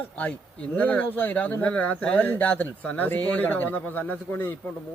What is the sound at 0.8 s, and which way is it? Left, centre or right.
Speech, centre.